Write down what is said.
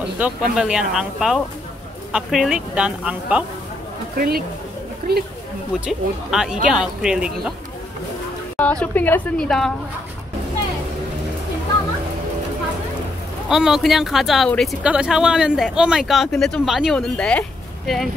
Untuk pembelian angpau akrilik dan angpau. Akrilik, akrilik. 뭐지? 아, 이게 아크릴릭인가? 아, 쇼핑을 했습니다. 어머, 그냥 가자. 우리 집 가서 샤워하면 돼. Oh my god. 근데 좀 많이 오는데.